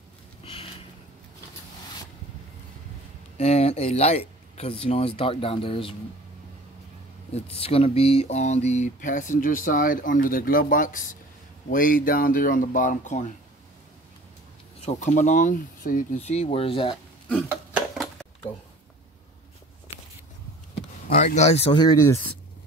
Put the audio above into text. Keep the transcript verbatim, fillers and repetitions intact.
And a light, because you know it's dark down there. It's, it's gonna be on the passenger side under the glove box, way down there on the bottom corner. So come along so you can see where it's at. Go. All right guys, so here it is.